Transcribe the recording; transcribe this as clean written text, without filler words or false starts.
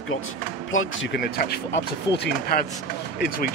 Got plugs you can attach up to 14 pads into each.